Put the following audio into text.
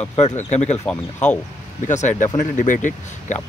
chemical farming. How? Because I definitely debate it.